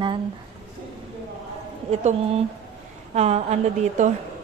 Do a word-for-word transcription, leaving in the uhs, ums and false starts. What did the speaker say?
Itong uh, ano dito.